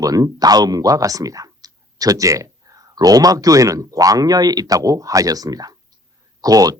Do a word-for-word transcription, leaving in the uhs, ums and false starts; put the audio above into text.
다음과 같습니다. 첫째, 로마 교회는 광야에 있다고 하셨습니다. 곧.